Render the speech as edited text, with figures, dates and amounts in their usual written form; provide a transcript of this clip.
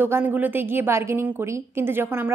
দোকানগুলোতে গিয়ে বার্গেনিং করি, কিন্তু যখন আমরা